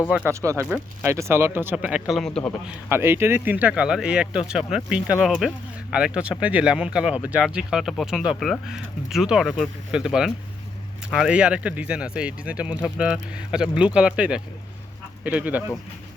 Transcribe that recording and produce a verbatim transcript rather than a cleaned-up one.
Over কাজ করা থাকবে। আর এটা সালোয়ারটা হচ্ছে আপনার এক কালার মধ্যে হবে। আর এইটারই তিনটা কালার, এই একটা হচ্ছে আপনার পিঙ্ক কালার হবে, আর একটা হচ্ছে আপনার যে লেমন কালার হবে। যার যে কালারটা পছন্দ আপনারা দ্রুত অর্ডার করে ফেলতে পারেন। আর এই আরেকটা ডিজাইন আছে, এই ডিজাইনটার মধ্যে আপনার, আচ্ছা ব্লু কালারটাই দেখেন, এটা একটু দেখো।